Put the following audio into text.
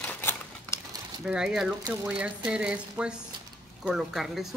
¿Verdad? Ya lo que voy a hacer es pues colocarle su